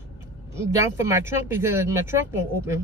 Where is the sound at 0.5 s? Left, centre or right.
Centre.